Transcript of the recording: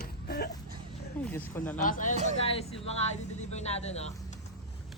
Ay, Diyos ko na lang. Tapos ayun pa guys, yung mga i-deliver natin, oh.